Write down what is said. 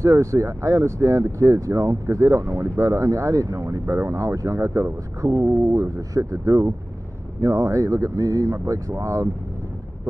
Seriously, I understand the kids, you know, because they don't know any better. I mean, I didn't know any better when I was young. I thought it was cool. It was a shit to do. You know, hey, look at me, my bike's loud.